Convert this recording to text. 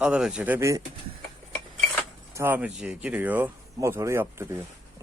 Alelacele bir tamirciye giriyor, motoru yaptırıyor.